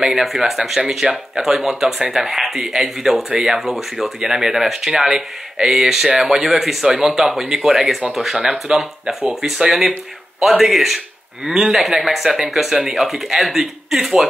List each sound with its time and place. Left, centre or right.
0.0 s speech: centre
8.6 s speech: centre